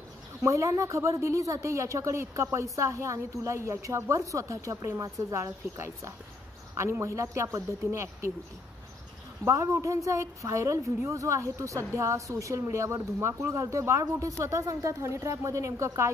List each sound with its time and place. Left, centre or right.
0.4 s speech: right
9.4 s speech: right